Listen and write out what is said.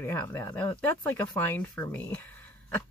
To have that. That's like a find for me.